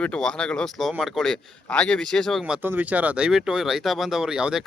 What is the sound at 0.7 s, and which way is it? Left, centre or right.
Speech, centre.